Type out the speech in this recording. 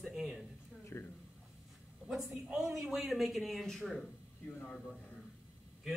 The and? True. What's the only way to make an and true? Q and R both true.